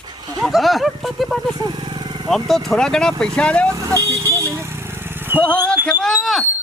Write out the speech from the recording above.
કરોડપતિ બને છે. આમ તો થોડા ઘણા પૈસા આલ્યા હોત તો ખીચમાં મિલી. હો, હો, ખેમા.